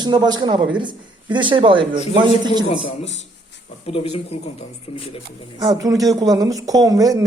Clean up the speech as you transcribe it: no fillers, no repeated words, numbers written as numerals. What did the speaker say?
Dışında başka ne yapabiliriz? Bir de şey bağlayabiliyoruz. Şu da bizim kuru Manyetik kilit. kontağımız. Bak bu da bizim kuru kontağımız. Turnikede kullanıyoruz. Ha, turnikede kullandığımız COM ve